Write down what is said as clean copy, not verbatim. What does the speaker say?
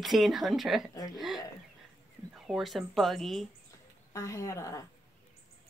1800. There you go. Horse and buggy. I had a.